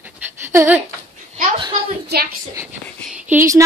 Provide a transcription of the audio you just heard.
That was probably Jackson. He's not.